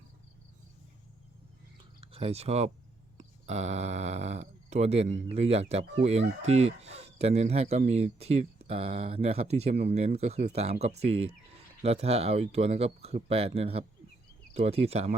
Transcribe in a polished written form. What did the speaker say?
ใครชอบ ตัวเด่นหรืออยากจับคู่เองที่จะเน้นให้ก็มีที่ เนี่ยครับที่เชฟหนุ่มเน้นก็คือ 3 กับ 4 แล้วถ้าเอาอีกตัวนึงก็คือ 8 เนี่ยนะครับ ตัวที่สามารถ